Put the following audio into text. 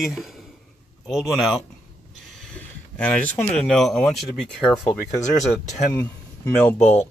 Old one out, and I just wanted to know, I want you to be careful because there's a 10 mil bolt.